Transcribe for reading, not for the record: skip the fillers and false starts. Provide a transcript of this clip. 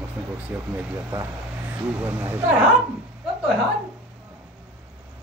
Mostrando pra você como é que já tá chuva na região. Tá errado? Eu tô errado?